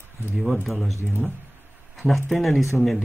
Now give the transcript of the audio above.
هادي هو ال dallage ديالنا. حنا حطينا les semelles.